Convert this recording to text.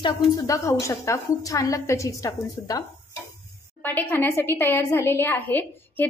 टाकून सुद्धा खाऊ शकता, खूप छान लागतं चीज टाकून सुद्धा. धपाटे खाण्यासाठी तयार झालेले आहेत. हे.